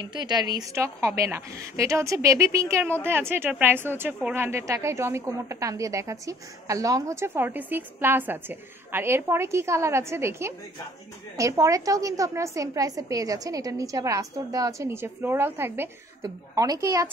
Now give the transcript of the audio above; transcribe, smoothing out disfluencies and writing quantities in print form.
কিন্তু এটা রিস্টক হবে না। তো এটা হচ্ছে বেবি পিঙ্কের মধ্যে আছে, এটার প্রাইস হচ্ছে 400 টাকা। এটাও আমি কোমরটা টান দিয়ে দেখাচ্ছি। আর লং হচ্ছে 46 প্লাস আছে। আর এরপরে কি কালার আছে দেখি, এরপরেরটাও কিন্তু আপনারা সেম প্রাইসে পেয়ে যাচ্ছেন। এটার নিচে আবার আস্তর দেওয়া আছে, নিচে ফ্লোরাল থাকবে। তো অনেকেই আছে।